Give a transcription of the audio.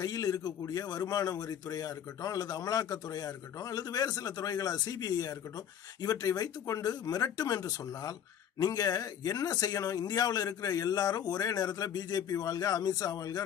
கையில் இருக்கக்கூடிய வருமான வரித்துறையாக இருக்கட்டும், அல்லது அமலாக்கத்துறையாக இருக்கட்டும், அல்லது வேறு சில துறைகளாக சிபிஐயா இருக்கட்டும், இவற்றை வைத்துக்கொண்டு மிரட்டும் என்று சொன்னால் நீங்க என்ன செய்யணும்? இந்தியாவில் இருக்கிற எல்லாரும் ஒரே நேரத்தில் பிஜேபி வாழ்க, அமித்ஷா வாழ்க,